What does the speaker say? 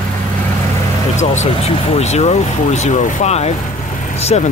It's also 240-405-7.